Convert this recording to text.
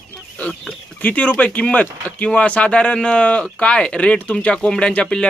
किती रुपये किंमत किंवा साधारण काय रेट तुमच्या कोंबड्यांच्या पिल्ल्या?